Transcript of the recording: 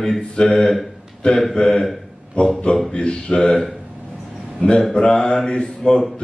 Tebe potopiše. Ne branismo.